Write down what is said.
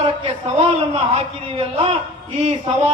ಸವಾಲನ್ನ ಹಾಕಿದೀವಲ್ಲ, ಈ ಸವಾಲ್.